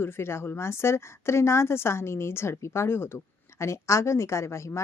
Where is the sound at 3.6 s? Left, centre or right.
Left.